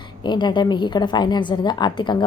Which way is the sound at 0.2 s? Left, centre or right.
Centre.